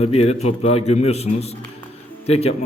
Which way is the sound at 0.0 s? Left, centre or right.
Left.